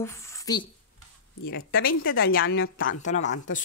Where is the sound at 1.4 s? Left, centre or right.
Left.